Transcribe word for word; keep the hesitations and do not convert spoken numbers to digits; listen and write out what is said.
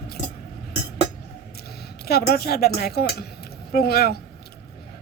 ชอบรสชาติแบบไหนก็ ปรุงเอา